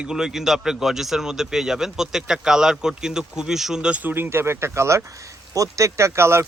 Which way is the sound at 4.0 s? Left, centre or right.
Right.